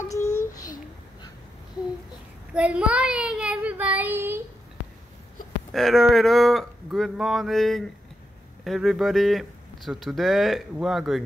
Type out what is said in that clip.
Good morning, everybody. Hello, hello. Good morning, everybody. So today we are going